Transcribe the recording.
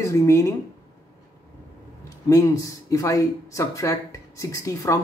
Is remaining? Means if I subtract 60 from